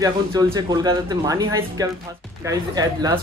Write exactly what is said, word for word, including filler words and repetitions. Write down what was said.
এখন চলছে কলকাতাতে মানি heist camp first. Guys, at last.